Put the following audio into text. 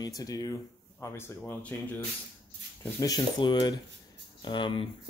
Me to do, obviously, oil changes, transmission fluid.